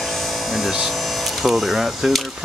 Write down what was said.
And just pulled it right through there.